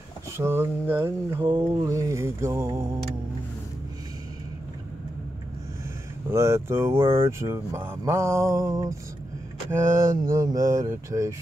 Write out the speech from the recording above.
Son, and Holy Ghost. Let the words of my mouth and the meditation